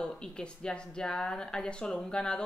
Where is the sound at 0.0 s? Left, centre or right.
Centre.